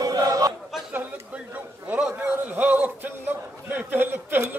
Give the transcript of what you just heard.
تهلب بالجو ورا دير الها وقت النو، ليه تهلب تهلب.